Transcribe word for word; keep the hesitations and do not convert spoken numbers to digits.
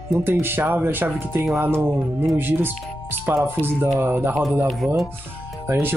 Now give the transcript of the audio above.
Não tem chave, a chave que tem lá não, não gira os, os parafusos da, da roda da van. A gente